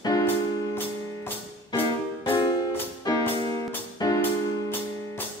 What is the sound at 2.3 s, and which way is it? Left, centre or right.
Music, centre.